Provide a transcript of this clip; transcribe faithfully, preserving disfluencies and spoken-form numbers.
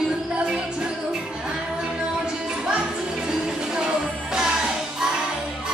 You love me true, I will know just what to do. So I, I.